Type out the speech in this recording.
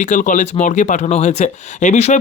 Medical college মর্গে পাঠানো হয়েছে। এ বিষয়ে।